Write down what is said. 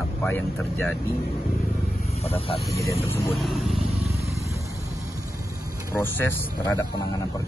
Apa yang terjadi pada saat kejadian tersebut. Proses terhadap penanganan.